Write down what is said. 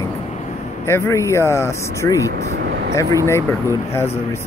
Every street, every neighborhood has a reception.